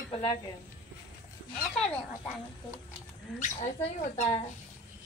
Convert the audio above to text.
पला के। ऐसा नहीं होता है। ऐसा ही होता है।